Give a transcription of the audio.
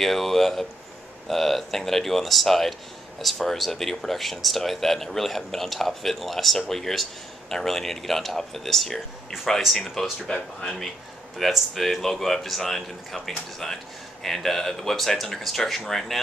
Thing that I do on the side as far as video production and stuff like that, and I really haven't been on top of it in the last several years, and I really need to get on top of it this year. You've probably seen the poster back behind me, but that's the logo I've designed and the company I've designed. And the website's under construction right now.